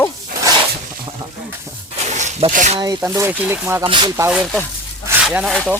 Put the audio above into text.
Basta may Tanduay Select mga kamukil, power to. Ayan o, ito.